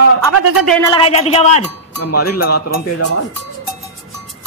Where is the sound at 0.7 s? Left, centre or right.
Centre.